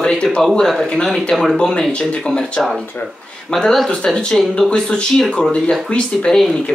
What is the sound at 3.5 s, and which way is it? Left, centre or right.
Speech, centre.